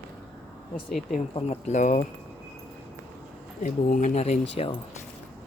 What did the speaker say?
Tapos ito yung pangatlo. May bunga na rin siya oh.